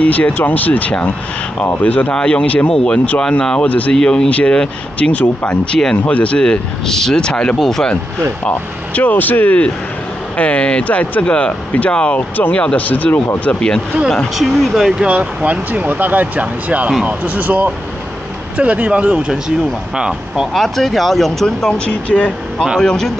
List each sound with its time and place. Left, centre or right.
0.0 s speech: left
2.7 s speech: centre
3.9 s speech: centre
5.8 s speech: centre
8.5 s speech: left
13.4 s speech: centre
14.3 s speech: centre
15.0 s speech: right
20.5 s speech: centre